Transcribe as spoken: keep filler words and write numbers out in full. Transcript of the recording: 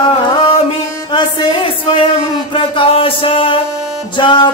मी असे स्वयं प्रकाश, ज्या.